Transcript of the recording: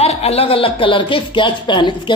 अलग अलग कलर के स्केच पेन। इसके